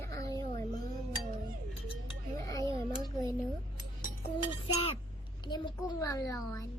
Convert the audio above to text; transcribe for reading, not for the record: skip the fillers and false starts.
อร่อยมากเลย อร่อยมากเลยเนอะ กุ้งแซ่บนี่มันกุ้งร้อนๆ